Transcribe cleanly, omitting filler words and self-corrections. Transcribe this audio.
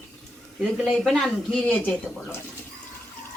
இதுக்குள்ள இப்போ நான் கீரையை சேர்த்துக் கொள்வேன்.